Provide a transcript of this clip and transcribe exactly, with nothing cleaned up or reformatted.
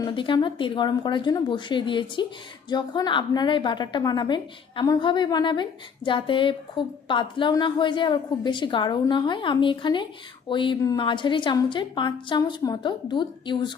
অন্যদিকে আমরা তেল গরম করার জন্য বসিয়ে দিয়েছি। যখন আপনারা এই বাটারটা বানাবেন, এমনভাবেই বানাবেন যাতে খুব পাতলাও না হয়ে যায়, আবার খুব বেশি গাঢ়ও না হয়। আমি এখানে ওই মাঝারি চামচের পাঁচ চামচ মতো দুধ ইউজ।